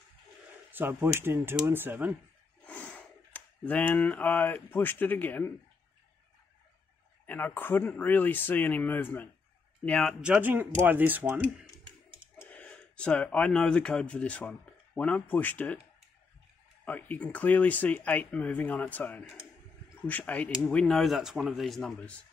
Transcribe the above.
So I pushed in 2 and 7. Then I pushed it again, and I couldn't really see any movement. Now, judging by this one, so I know the code for this one. When I pushed it, you can clearly see 8 moving on its own. Push 8 in, we know that's one of these numbers.